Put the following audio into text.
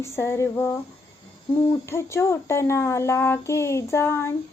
सर्व, मूठ चोट ना लागे जाण.